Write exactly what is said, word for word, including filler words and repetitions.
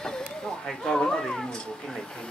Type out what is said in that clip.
因為係再揾我哋應援部經理傾。